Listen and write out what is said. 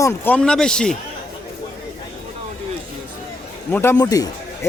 কম না বেশি? মোটামুটি।